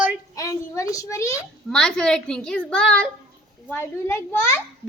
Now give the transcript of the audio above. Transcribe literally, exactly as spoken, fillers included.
And your, Ishwari? My favorite thing is ball. Why do you like ball?